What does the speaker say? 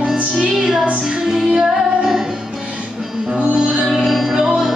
Tiders krige, men uden blod.